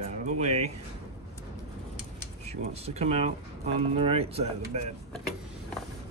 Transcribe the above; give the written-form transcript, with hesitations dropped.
Out of the way. She wants to come out on the right side of the bed.